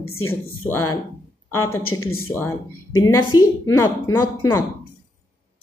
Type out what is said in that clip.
بصيغة السؤال، أعطت شكل السؤال. بالنفي not not not.